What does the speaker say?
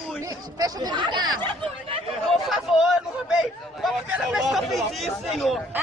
Fecha o vidro do carro. Por favor, eu não roubei. Foi a primeira vez que eu fiz isso, senhor.